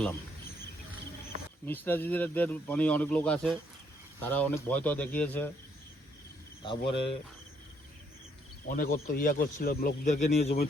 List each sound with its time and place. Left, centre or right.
1.6 s speech: centre
6.6 s cricket: centre
8.7 s speech: left